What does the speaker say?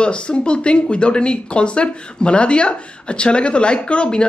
Simple thing without any concept बना दिया। अच्छा लगे तो लाइक करो, बिना।